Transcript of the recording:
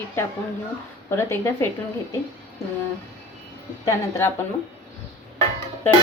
मीठ टाकून घेऊन परत एकदा फेटून घेते. त्यानंतर आपण मग.